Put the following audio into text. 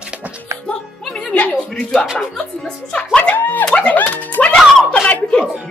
Mommy, let me Spiritual attack. Nothing, na spiritual. What? What? What happened to my pikin?